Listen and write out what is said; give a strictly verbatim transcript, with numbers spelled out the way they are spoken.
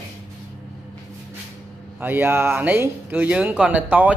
ហើយអានេះគឺយើងគ្រាន់តែត។